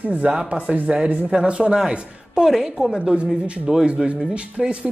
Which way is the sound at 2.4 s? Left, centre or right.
Centre.